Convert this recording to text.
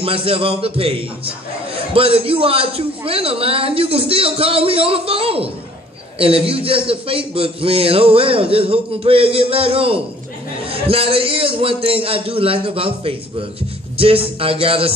Myself off the page. But if you are a true friend of mine, you can still call me on the phone. And if you just a Facebook friend, oh well, just hope and pray to get back on. Now, there is one thing I do like about Facebook. This I gotta